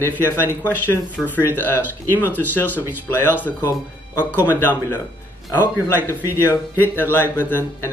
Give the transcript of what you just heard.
If you have any questions, feel free to ask. Email to sales@wesupplyyachts.com or comment down below. I hope you've liked the video, hit that like button, and